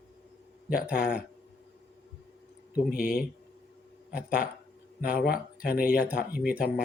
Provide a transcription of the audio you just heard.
Yadā tumhe attanāva jāneyyātha, ime dhammā.